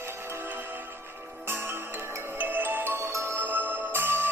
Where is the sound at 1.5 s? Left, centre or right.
Right.